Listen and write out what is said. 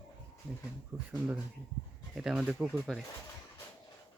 দেখেন খুব সুন্দর হয়েছে। এটা আমাদের পুকুর পাড়ে।